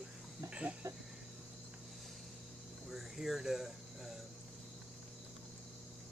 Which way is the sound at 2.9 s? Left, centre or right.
Centre.